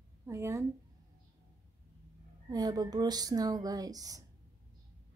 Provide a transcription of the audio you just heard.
Ayan. I have a bruise now, guys.